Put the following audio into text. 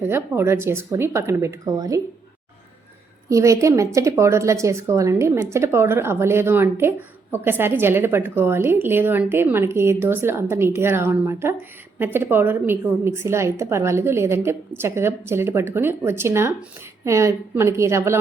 Powder చేసుకొని పక్కన పెట్టుకోవాలి. ఇవైతే మెత్తటి పౌడర్లా చేసుకోవాలండి. మెత్తటి పౌడర్ అవ్వలేదు అంటే ఒక్కసారి జల్లెడ పట్టుకోవాలి. లేదు అంటే మనకి దోశలు అంత నీట్గా రావన్నమాట. మెత్తటి పౌడర్ మీకు మిక్సీలో అయితే పర్వాలేదు, లేదంటే చక్కగా జల్లెడ పట్టుకొని వచ్చిన మనకి రవ్వలా.